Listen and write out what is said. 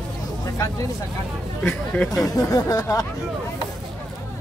Sakantu ini sakantu.